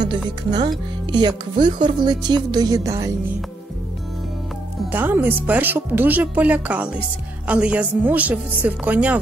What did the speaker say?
До вікна і як вихор влетів до їдальні. Дами спершу дуже полякались, але я змусив коня.